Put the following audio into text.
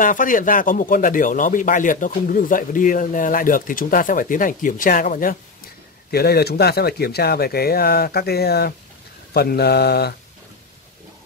Phát hiện ra có một con đà điểu nó bị bại liệt, nó không đứng được dậy và đi lại được thì chúng ta sẽ phải tiến hành kiểm tra các bạn nhé. Thì ở đây là chúng ta sẽ phải kiểm tra về các cái phần.